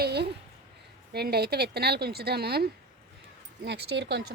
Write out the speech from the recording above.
రెండు అయితే విత్తనాలు ఉంచుదాము. నెక్స్ట్ ఇయర్ కొంచెం.